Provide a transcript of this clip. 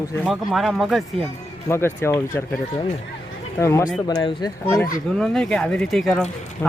મારા મગજથી એમ. મગજથી આવો વિચાર કર્યો હતો એમ ને? તમે મસ્ત બનાવ્યું છે. કોઈ કીધું નહીં કે આવી રીતે કરો.